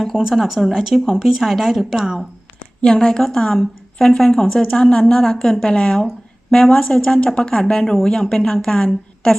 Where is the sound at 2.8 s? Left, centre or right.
Centre.